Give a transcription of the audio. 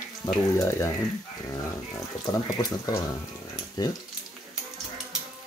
Maruya, yan. Ito, parang tapos na to. Ha? Okay.